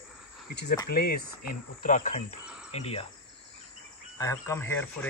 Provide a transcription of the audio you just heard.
which is a place in Uttarakhand, India. I have come here for